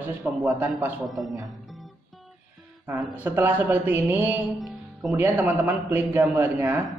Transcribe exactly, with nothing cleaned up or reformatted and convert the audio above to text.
Proses pembuatan pas fotonya. Nah, setelah seperti ini, kemudian teman-teman klik gambarnya.